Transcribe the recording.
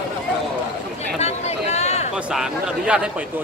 ก็ศาลอนุญาตให้ปล่อยตัว